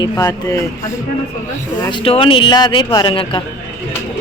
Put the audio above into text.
பார்த்து. ஸ்டோன் இல்லாதே பாருங்கக்கா.